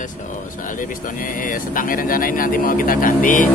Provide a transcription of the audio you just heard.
Oh, soalnya pistonnya ya, setangnya rencana ini nanti mau kita ganti.